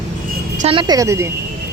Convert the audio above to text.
छान लागते का दीदी?